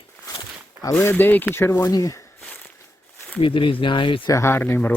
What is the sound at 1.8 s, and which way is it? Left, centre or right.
Speech, left.